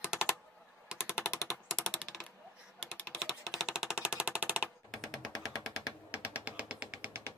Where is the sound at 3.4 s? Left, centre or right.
Centre.